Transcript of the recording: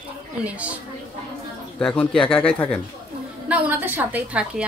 19। তো এখন কি একা একাই থাকেন? না, ওনাদের সাথেই থাকি।